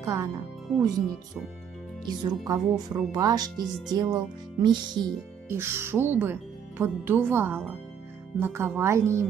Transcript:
Кана, кузницу. Из рукавов рубашки сделал мехи, из шубы поддувало. На ковальне.